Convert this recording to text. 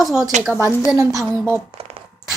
그래서 제가 만드는 방법.